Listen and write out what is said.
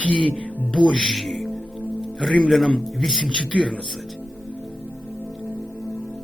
Божі. Римлянам 8:14.